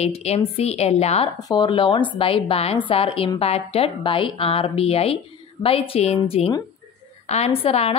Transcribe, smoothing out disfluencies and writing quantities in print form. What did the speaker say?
MCLR for loans by banks are impacted by RBI by changing. ആൻസറാണ്.